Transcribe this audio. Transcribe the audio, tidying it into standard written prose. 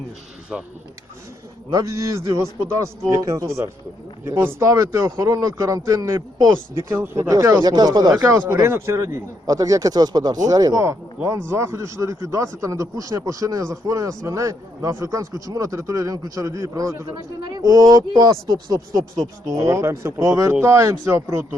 Заходу. На в'їзді в господарство Яке господарство? Поставити охоронно-карантинний пост. Яке господарство? Яке господарство? Яке господарство? Ринок Чародій. А так яке це господарство? Це ринок. Опа! План заходів щодо ліквідації та недопущення поширення захворювання свиней на африканську чуму на території ринку Чародії. Опа! Стоп, стоп, стоп, стоп, стоп. Повертаємося в протокол. Повертаємося в протокол.